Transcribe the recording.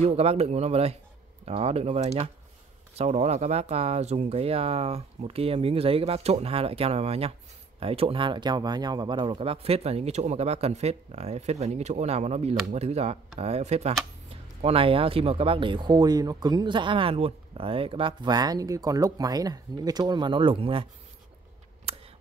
Ví dụ các bác đựng nó vào đây. Đó, đựng nó vào đây nhá. Sau đó là các bác dùng một cái miếng giấy, các bác trộn hai loại keo này vào nhau. Đấy, trộn hai loại keo vào nhau và bắt đầu là các bác phết vào những cái chỗ mà các bác cần phết. Đấy, phết vào những cái chỗ nào mà nó bị lủng các thứ rồi. Đấy, phết vào. Con này á, khi mà các bác để khô đi nó cứng dã man luôn. Đấy, các bác vá những cái con lốc máy này, những cái chỗ mà nó lủng này.